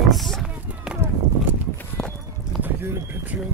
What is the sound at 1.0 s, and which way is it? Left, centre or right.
Run, right.